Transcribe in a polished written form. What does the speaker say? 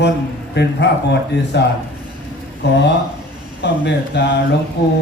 เป็นพระประวัติศาสตร์ ขอความเมตตาหลวงปู่